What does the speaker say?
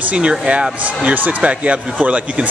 Seen your abs, your six-pack abs before, like you can